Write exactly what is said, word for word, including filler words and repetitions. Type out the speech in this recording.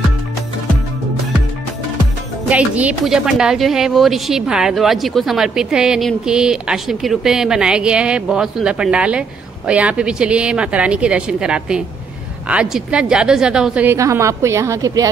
Guys ये पूजा पंडाल जो है वो ऋषि भारद्वाज जी को समर्पित है, यानी उनके आश्रम के रूप में बनाया गया है। बहुत सुंदर पंडाल है और यहाँ पे भी चलिए माता रानी के दर्शन कराते हैं। आज जितना ज़्यादा से ज़्यादा हो सकेगा हम आपको यहाँ के प्रयाग।